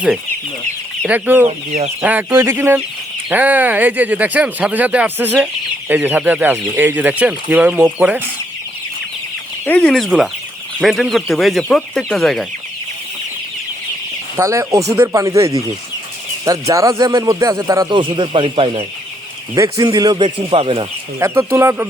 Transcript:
এটা একটু, হ্যাঁ, একটু এদিকে নেন। হ্যাঁ, এই যে দেখছেন, সাথে সাথে আসতেছে, এই যে সাথে সাথে আসবে। এই যে দেখছেন কিভাবে মুভ করে। এই জিনিসগুলা মেনটেন করতে হবে, এই যে প্রত্যেকটা জায়গায়। তাহলে ওষুধের পানি তো এদিকে, তার যারা জ্যামের মধ্যে আছে তারা তো ওষুধের পানি পায় নাই, ভ্যাকসিন দিলেও ভ্যাকসিন পাবে না। এত তোলার।